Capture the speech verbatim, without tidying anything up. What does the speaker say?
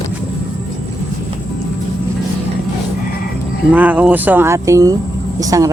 Mga kanguso, ang ating isang